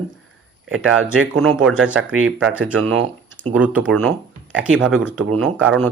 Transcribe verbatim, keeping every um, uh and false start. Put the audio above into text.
এটা যে কোনো পর্যায়ে চাকরি প্রার্থীর জন্য গুরুত্বপূর্ণ, একইভাবে গুরুত্বপূর্ণ। কারণ।